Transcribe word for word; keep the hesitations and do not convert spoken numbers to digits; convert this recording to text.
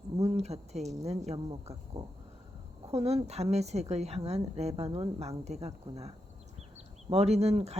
문 곁에 있는 연못 같고 코는 다메섹을 향한 레바논 망대 같구나. 머리는.